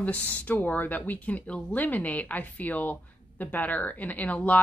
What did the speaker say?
The store that we can eliminate, I feel the better in a lot.